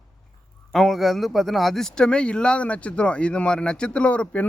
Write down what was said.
அவங்களுக்கு வந்து பார்த்தீங்கன்னா அதிர்ஷ்டமே இல்லாத நட்சத்திரம். இது மாதிரி நட்சத்திரத்தில் ஒரு பெண்.